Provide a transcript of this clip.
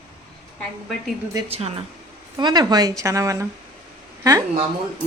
এক বাটি দুধের ছানা। তোমাদের হয় ছানা বানা? হ্যাঁ। মামুন।